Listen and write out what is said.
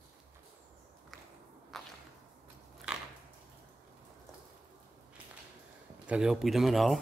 Tak jo, půjdeme dál.